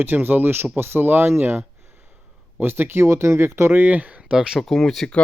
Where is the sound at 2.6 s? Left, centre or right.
Right.